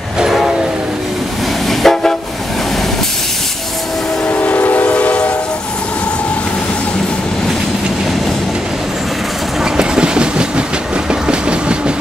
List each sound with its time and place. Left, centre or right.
0.2 s train: centre
1.7 s train: centre
4.3 s train: left
9.8 s train: centre